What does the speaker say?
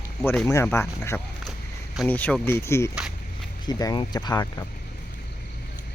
บ่ได้เมื่อบ้านนะครับ วันนี้โชคดีที่ พี่แบงค์จะพากลับ